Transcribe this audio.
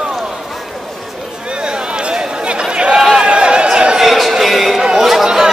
Team HK.